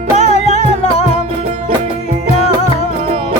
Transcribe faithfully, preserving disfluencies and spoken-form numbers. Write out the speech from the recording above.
Dayal Amin.